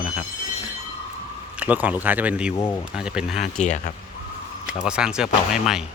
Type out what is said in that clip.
นะครับ รถของลูกค้าจะเป็นรีโวน่าจะเป็น 5 เกียร์ครับ เราก็สร้างเสื้อเผาให้ใหม่